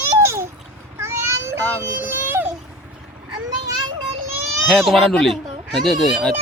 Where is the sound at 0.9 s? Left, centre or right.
Right.